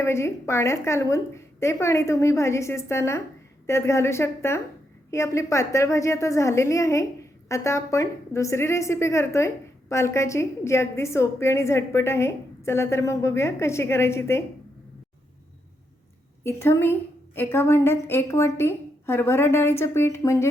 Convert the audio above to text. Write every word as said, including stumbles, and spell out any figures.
ऐवजी पाण्यात कालवून ते पाणी तुम्ही भाजी शिजताना त्यात घालू शकता. ही आपली पातळ भाजी आता झालेली आहे. आता आपण दुसरी रेसिपी करतोय पालकाची, जी अगदी सोपी आणि झटपट आहे. चला तर मग बघूया कशी करायची ते. इथं मी एका भांड्यात एक वाटी हरभरा डाळीचं पीठ म्हणजे.